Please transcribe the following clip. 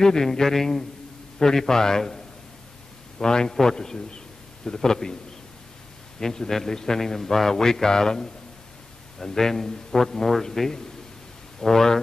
In getting 35 flying fortresses to the Philippines, incidentally sending them via Wake Island and then Port Moresby or